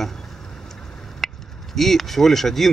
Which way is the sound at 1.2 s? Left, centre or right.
Centre.